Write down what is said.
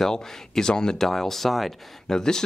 Is on the dial side. Now this